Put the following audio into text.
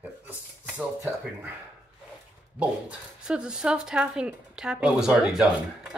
Got this self-tapping bolt. So it's a self-tapping. Oh, it was already done.